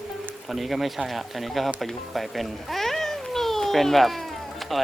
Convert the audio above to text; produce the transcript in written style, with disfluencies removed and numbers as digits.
ตอนนี้ก็ไม่ใช่ละตอนนี้ก็ประยุกต์ไปเป็นแบบ